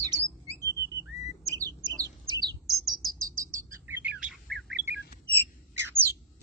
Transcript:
(no speech)